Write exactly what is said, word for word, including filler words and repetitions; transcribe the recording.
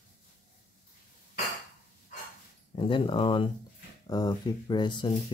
And then on uh, vibration.